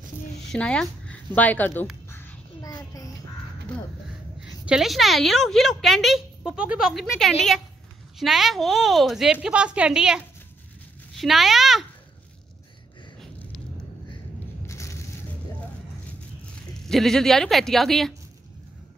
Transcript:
Shanaya bye कर दो। चले शनाया, ये लो कैंडी, पप्पो की पॉकेट में कैंडी है। शनाया हो, जेब के पास कैंडी है। शनाया जल्दी जल्दी आ जाओ, कैटी आ गई है।